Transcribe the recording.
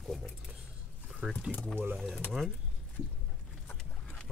Come up. Pretty gold eye, man.